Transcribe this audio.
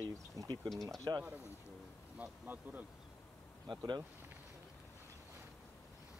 Un pic în așa. Nu are, mă, nicio... Naturel. Naturel?